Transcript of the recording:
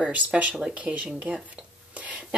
For a special occasion gift.